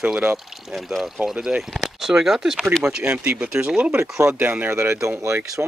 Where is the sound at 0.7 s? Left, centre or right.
Centre.